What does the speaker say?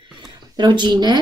Rodziny.